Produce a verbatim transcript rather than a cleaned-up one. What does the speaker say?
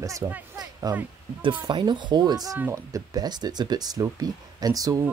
As well. Um, the final hole is not the best, it's a bit slopey, and so.